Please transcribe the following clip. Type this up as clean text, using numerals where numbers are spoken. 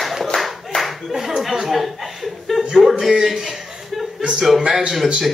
Your gig is to imagine a chicken.